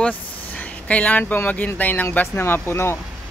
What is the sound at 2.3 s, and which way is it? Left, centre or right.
Speech, left.